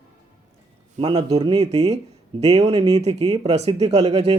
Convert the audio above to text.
మన దుర్నీతి దేవుని నీతికి ప్రసిద్ధి కలుగజేసెను.